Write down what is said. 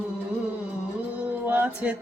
আছে।